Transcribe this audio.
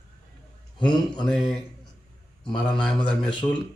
હું અને મારા નાયબ મહેસૂલ.